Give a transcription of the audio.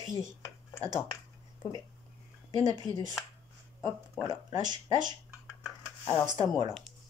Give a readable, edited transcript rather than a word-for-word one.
Appuyer. Attends. Faut bien appuyer dessus. Hop, voilà. Lâche, lâche. Alors, c'est à moi, là.